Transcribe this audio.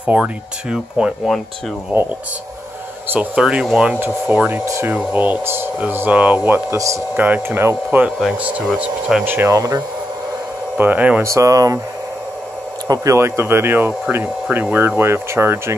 42.12 volts. So 31 to 42 volts is what this guy can output thanks to its potentiometer. But anyways, hope you like the video. Pretty weird way of charging.